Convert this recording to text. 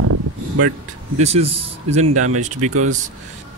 But this isn't damaged because